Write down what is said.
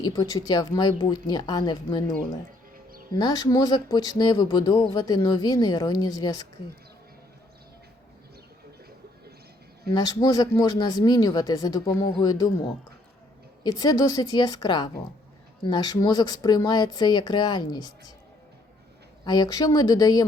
І почуття в майбутнє, а не в минуле, наш мозок почне вибудовувати нові нейронні зв'язки. Наш мозок можна змінювати за допомогою думок. І це досить яскраво. Наш мозок сприймає це як реальність. А якщо ми додаємо